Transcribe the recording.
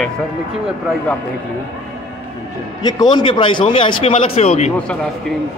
Sir लिखी हुई price आप देख लीजिए। ये कौन के प्राइस होंगे? आइसक्रीम अलग से होगी? No sir, ice cream.